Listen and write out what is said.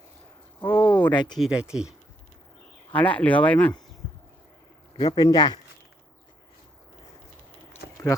โอ้ได้ทีได้ที เอาละเหลือไว้มั่ง เหลือเป็นยา เผื่อ